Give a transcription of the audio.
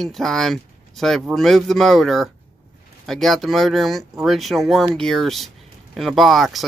Meantime, so I've removed the motor. I got the motor and original worm gears in the box.